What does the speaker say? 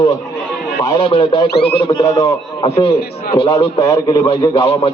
पाहायला मिळत आहे. खरोखर मित्रांनो, असे खेळाडू तयार केले पाहिजे गावामध्ये.